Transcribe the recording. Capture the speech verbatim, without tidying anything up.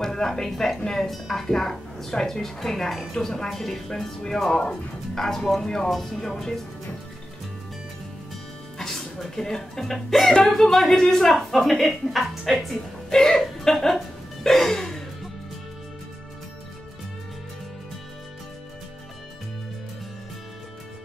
Whether that be vet, nurse, A C A, straight through to cleaner, it doesn't make a difference. We are, as one, we are Saint George's. I just love working here. Don't put my hideous laugh on it. No, don't do that.